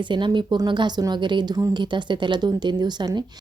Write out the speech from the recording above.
ना मी पूर्ण घासून वगैरे धुवून घेत असते त्याला 2-3 दिवसांनी.